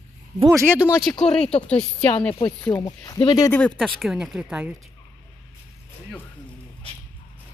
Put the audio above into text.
Боже, я думала, чи корито хтось тяне по цьому. Диви, диви, диви, пташки он як літають.